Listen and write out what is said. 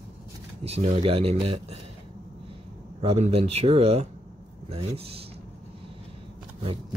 You should know a guy named that. Robin Ventura. Nice. Mike.